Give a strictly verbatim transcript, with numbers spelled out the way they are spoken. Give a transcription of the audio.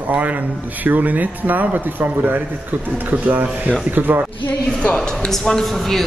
Oil and fuel in it now, but if one would add it, it could it could uh, Yeah. it could work. Here you've got this wonderful view.